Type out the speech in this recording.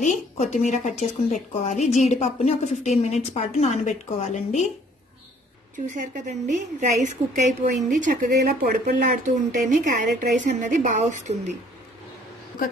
కొత్తిమీర కట్ చేసుకుని పెట్టుకోవాలి. జీడిపప్పుని ఒక 15 మినిట్స్ పాటు నానబెట్టుకోవాలండి. చూసారు కదండి, రైస్ కుక్ అయిపోయింది. చక్కగా ఇలా పొడి పొడిలాడుతూ ఉంటేనే క్యారెట్ రైస్ అన్నది బాగా వస్తుంది. ఒక